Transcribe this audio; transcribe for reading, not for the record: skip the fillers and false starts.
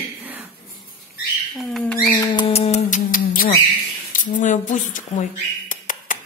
Моя бусечка мой.